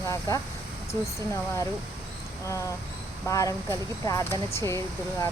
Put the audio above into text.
గాక. చూస్తున్న వారు భారం కలిగి ప్రార్థన చేయుదురుగాక.